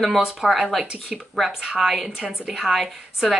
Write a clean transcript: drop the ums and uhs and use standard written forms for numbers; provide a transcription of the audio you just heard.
For the most part, I like to keep reps high, intensity high, so that